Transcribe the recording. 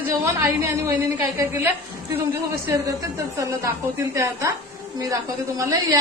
जेवण आईने आणि वहिनीने काय काय केलं ते तुमच्यासोबत शेअर करते. तर चला, दाखवतील ते आता, मी दाखवते तुम्हाला या.